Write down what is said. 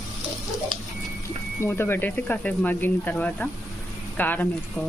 మూత పెట్టేసి కాసేపు మగ్గిన తర్వాత కారం వేసుకోవాలి.